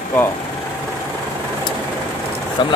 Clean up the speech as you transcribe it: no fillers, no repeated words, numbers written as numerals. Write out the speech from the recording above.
ก็ สำหรับ